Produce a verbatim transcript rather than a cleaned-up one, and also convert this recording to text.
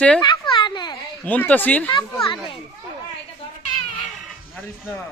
Muntasir.